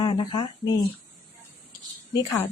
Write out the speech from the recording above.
นะคะ นี่ นี่ค่ะ